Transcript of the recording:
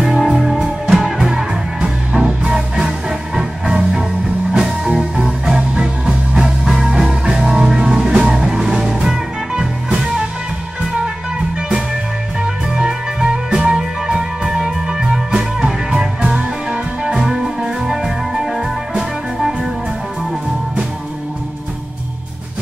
(no speech)